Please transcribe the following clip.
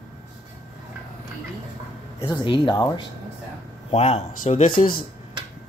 80. This was $80? I think so. Wow. So this is